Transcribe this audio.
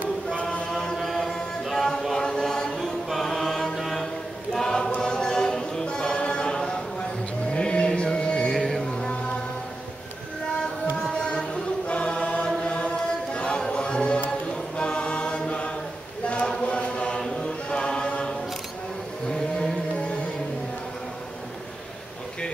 Guadalupana, La Guadalupana, La Guadalupana. Okay.